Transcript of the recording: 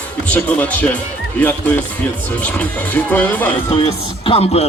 I przekonać się, jak to jest biec w szpilkach. Dziękujemy bardzo. To jest kamper.